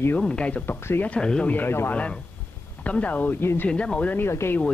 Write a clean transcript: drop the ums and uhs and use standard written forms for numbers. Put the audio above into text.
如果唔繼續讀書，一出嚟做嘢嘅話咧，咁就完全即係冇咗呢個機會。